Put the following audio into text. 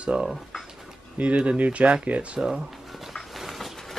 So needed a new jacket, so.